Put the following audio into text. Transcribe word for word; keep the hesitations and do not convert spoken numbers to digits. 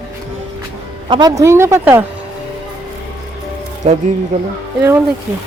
আবার ধইনা পাতা। তা দিয়ে দিই তাহলে। এর মধ্যে কি?